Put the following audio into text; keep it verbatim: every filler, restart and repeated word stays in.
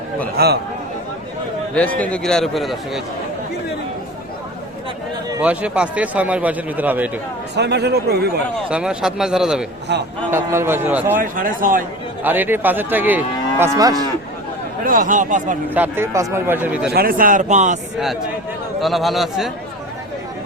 বলেন। হ্যাঁ। লেজ কিন্তু গিরার উপরে দর্শক, এই যে। বয়সে পাঁচ থেকে ছয় মাস বয়সের ভিতরে হবে এটু। ছয় মাসের উপরে হবে বয়স। ছয় মাস, সাত মাস ধরা যাবে। হ্যাঁ। সাত মাস বয়সের বাচ্চা। ছয়, সাড়ে ছয়। আর এটি পাঁচেরটা কি পাঁচ মাস? এটা হ্যাঁ, পাঁচ মাস হবে। চার থেকে পাঁচ মাস বয়সের ভিতরে। সাড়ে চার, পাঁচ। আচ্ছা, তলা ভালো আছে।